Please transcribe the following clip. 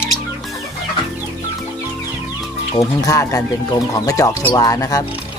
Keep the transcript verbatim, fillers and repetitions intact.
กรงข้างๆกันเป็นกรงของกระจอกชวานะครับ